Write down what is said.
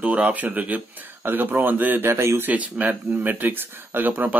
ஒரு ஆப்ஷன் இருக்கு. அதுக்கப்புறம் வந்து data usage matrix, அதுக்கப்புறம்.